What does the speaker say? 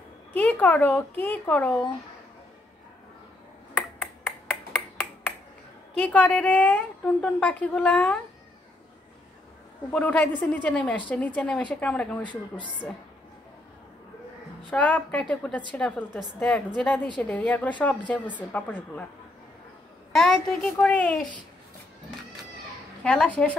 কি করো কি করো কি করে রে টুনটুন পাখিগুলা? উপরে উঠাই দিছে, নিচে নেমে আসছে, নিচে নেমে এসে কামড়া কামড়ে শুরু করছে, সব কেটে কুটে ছেঁড়া ফেলতেছে। দেখ যেটা দিস সেটা ইয়াগুলো সব ভিজে ফেলছে পাপড়গুলা। এই তুই কি করিস? খেলা শেষ।